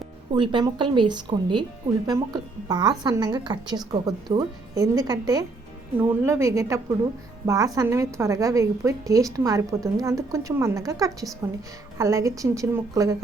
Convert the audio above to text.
ఉల్లిపాయ ముక్కలు వేసుకోండి. ఉల్లిపాయ ముక్కలు బాగా సన్నంగా కట్ చేసుకోవద్దు, ఎందుకంటే నూనెలో వేగేటప్పుడు బాగా సన్నవి త్వరగా వేగిపోయి టేస్ట్ మారిపోతుంది. అందుకు కొంచెం మందంగా కట్ చేసుకోండి. అలాగే చిన్న చిన్న ముక్కలుగా.